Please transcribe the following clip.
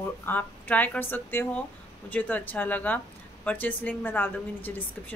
आप ट्राई कर सकते हो, मुझे तो अच्छा लगा। परचेस लिंक मैं डाल दूँगी नीचे डिस्क्रिप्शन।